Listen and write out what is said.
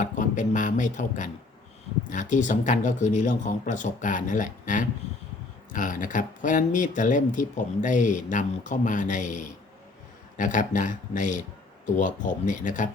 ติความเป็นมาไม่เท่ากัน นะที่สำคัญก็คือในเรื่องของประสบการณ์นั่นแหละนะ นะครับเพราะฉะนั้นมีดแต่เล่มที่ผมได้นำเข้ามาใน นะครับนะในตัวผมเนี่ยนะครับ